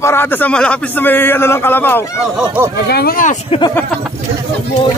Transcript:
Parada sa malapit sa may ano lang kalabaw. Magamakas.